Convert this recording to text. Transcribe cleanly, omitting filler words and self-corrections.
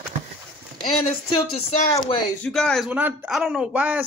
And it's tilted sideways. You guys, when I don't know why it's